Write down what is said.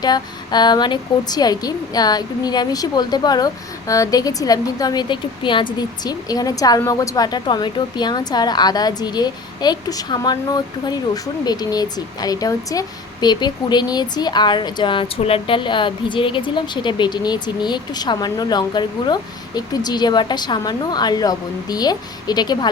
মানে করছি আর কি, একটু নিরামিষই বলতে পারো, দেখেছিলাম, কিন্তু আমি এতে একটু পেঁয়াজ দিচ্ছি। এখানে চালমগজ বাটা, টমেটো, পেঁয়াজ আর আদা, জিরে, একটু সামান্য একটুখানি রসুন বেটে নিয়েছি। আর এটা হচ্ছে পেঁপে কুড়ে নিয়েছি আর ছোলার ডাল ভিজিয়ে রেখেছিলাম, সেটা বেটে নিয়েছি। নিয়ে একটু সামান্য লঙ্কার গুঁড়ো, একটু জিরে বাটা সামান্য আর লবণ দিয়ে এটাকে ভালো।